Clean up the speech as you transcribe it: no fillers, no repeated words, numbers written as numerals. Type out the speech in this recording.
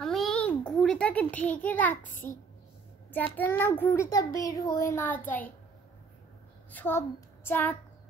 আমি ঘুড়িটাকে ঢেকে রাখছি যাতে না ঘুড়িটা বের হয়ে না যায়। সব।